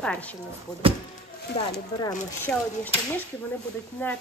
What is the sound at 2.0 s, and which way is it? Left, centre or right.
Speech, centre.